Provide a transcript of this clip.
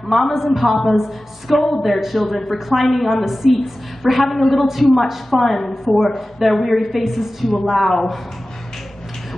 Mamas and papas scold their children for climbing on the seats, for having a little too much fun for their weary faces to allow.